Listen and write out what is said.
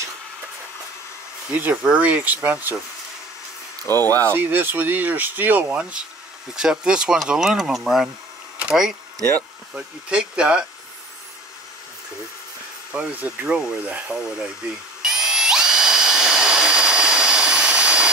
These are very expensive. Oh, wow. You see this one? These are steel ones, except this one's aluminum run, right? Yep. But you take that. Okay. If I was a drill, where the hell would I be?